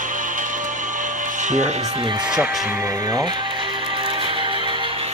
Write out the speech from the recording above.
Here is the instruction manual.